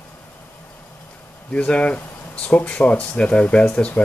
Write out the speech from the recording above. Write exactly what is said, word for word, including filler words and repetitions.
These are scope shots that are best as well.